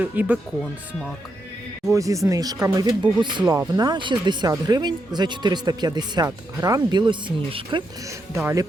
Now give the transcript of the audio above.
І бекон смак. Зі знижками від Богуславна 60 гривень за 450 грам білосніжки. Далі.